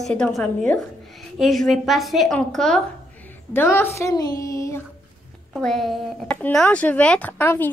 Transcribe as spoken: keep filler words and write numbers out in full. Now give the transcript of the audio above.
C'est dans un mur. Et je vais passer encore dans ce mur. Ouais. Maintenant, je vais être invisible.